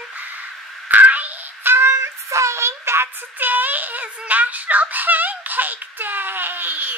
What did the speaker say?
I am saying that today is National Pancake Day.